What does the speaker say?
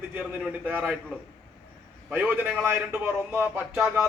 എത്തിച്ചേരുന്നതിന് വേണ്ടി തയ്യാറായിട്ടുള്ളത്. വയോജനങ്ങളായ രണ്ടുപേർ, ഒന്ന് പക്ഷാഘാത.